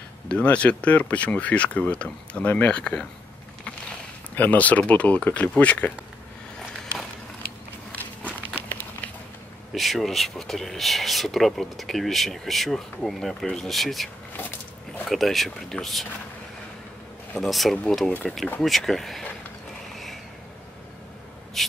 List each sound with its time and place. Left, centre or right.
0.3 s speech: centre
4.4 s speech: centre
9.7 s speech: centre
15.0 s speech: centre
17.4 s speech: centre
21.6 s a sound: centre